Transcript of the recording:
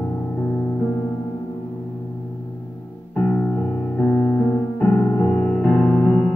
(no speech)